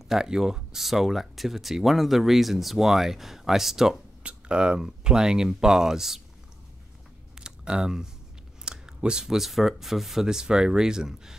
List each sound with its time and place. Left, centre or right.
0.1 s speech: centre
4.2 s speech: right
7.3 s a sound: centre
8.6 s speech: centre